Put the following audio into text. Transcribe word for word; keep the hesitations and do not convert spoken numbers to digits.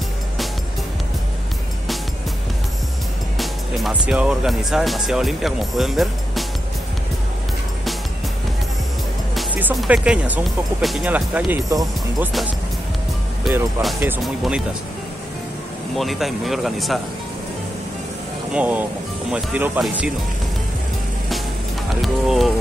Demasiado organizada, demasiado limpia, como pueden ver. Sí son pequeñas, son un poco pequeñas las calles y todo, angostas, pero para qué, son muy bonitas. Bonitas y muy organizadas. Como, como estilo parisino. Algo.